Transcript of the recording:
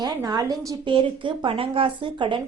4-5 பேருக்கு பணங்காசு கடன்.